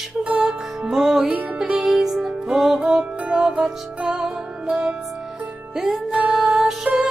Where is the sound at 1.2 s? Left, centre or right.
Right.